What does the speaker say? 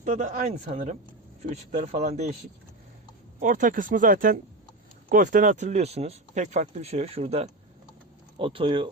Burada da aynı sanırım. Şu ışıkları falan değişik. Orta kısmı zaten Golf'ten hatırlıyorsunuz. Pek farklı bir şey yok. Şurada otoyu.